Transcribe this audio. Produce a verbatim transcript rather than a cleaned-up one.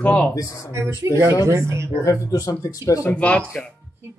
Call. This is I wish we could take a stand. We have to do something special. Some vodka.